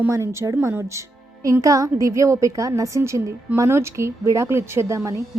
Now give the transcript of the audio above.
అవమానించాడు మనోజ్. ఇంకా దివ్య ఓపిక నశించింది. మనోజ్కి విడాకులు ఇచ్చేద్దామని.